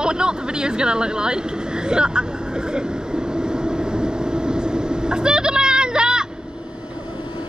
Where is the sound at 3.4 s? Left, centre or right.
Right.